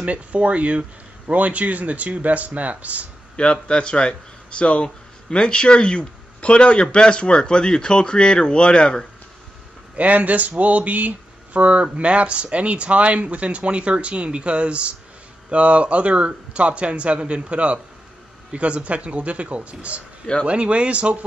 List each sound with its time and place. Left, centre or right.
0.0 s speech: right
3.3 s speech: left
9.9 s speech: right